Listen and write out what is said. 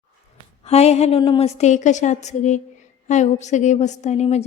हाय, hello, नमस्ते. कशा आहात सगळे? I hope सगळे मस्त आणि मजेत.